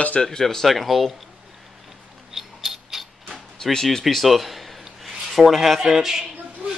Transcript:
It because we have a second hole. So we just use a piece of 4.5 inch.